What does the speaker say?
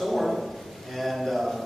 Storm, and